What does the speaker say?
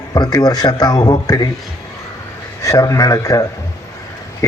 ಪ್ರತಿ ವರ್ಷ ತಾವು ಹೋಗ್ತೀರಿ ಶರಣ ಮೇಳಕ್ಕೆ.